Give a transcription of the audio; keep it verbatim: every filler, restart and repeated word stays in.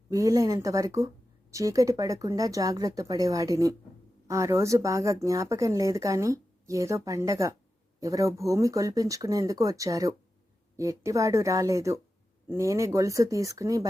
వీలైనంత వరకు చీకటి పడకుండా జాగ్రత్త పడేవాడిని. ఆ రోజు బాగా జ్ఞాపకం లేదు కానీ ఏదో పండగ, ఎవరో భూమి కొలిపించుకునేందుకు వచ్చారు. ఎట్టివాడు రాలేదు. నేనే గొలుసు తీసుకుని.